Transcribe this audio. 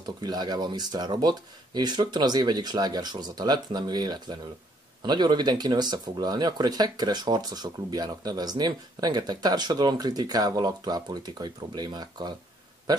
Világába a Mr. Robot, és rögtön az év egyik slágersorozata lett, nem véletlenül. Ha nagyon röviden kéne összefoglalni, akkor egy hackeres harcosok klubjának nevezném, rengeteg társadalomkritikával, aktuál politikai problémákkal.